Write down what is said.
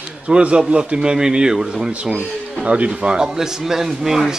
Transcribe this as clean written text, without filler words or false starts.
So what does uplifting men mean to you? What is how do you define it? Uplifting men means